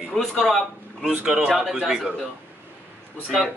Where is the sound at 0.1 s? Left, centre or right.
Centre.